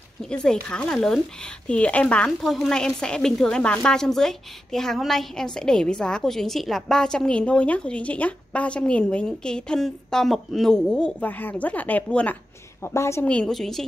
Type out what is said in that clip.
Những cái rể khá là lớn thì em bán thôi, hôm nay em sẽ bình thường em bán 350, thì hàng hôm nay em sẽ để với giá của chú anh chị là 300.000 thôi nhá cô chú anh chị nhá. 300.000 với những cái thân to mập nù và hàng rất là đẹp luôn ạ. 300.000 cô chú anh chị.